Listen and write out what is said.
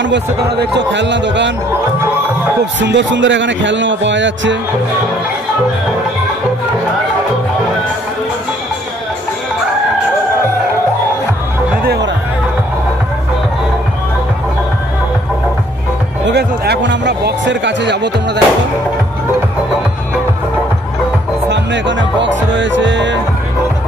বসছে, তোমরা দেখছো খেলনা দোকান, খুব সুন্দর সুন্দর এখানে খেলনাও পাওয়া যাচ্ছে। ওকে, এখন আমরা বক্সের কাছে যাব, তোমরা দেখো সামনে এখানে বক্স রয়েছে।